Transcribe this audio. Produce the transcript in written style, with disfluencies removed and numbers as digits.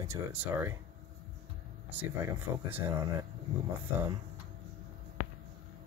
To it, sorry. Let's see if I can focus in on it. Move my thumb.